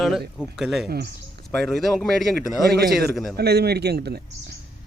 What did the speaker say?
Hook അല്ലേ? Spider. ഇത് നമുക്ക് മേടിക്കാൻ കിട്ടുന്നത്, അത് നിങ്ങൾ ചെയ്തെടുക്കുന്നത്? അല്ല, ഇത് മേടിക്കാൻ കിട്ടുന്നത്.